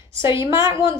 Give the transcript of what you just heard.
So you might want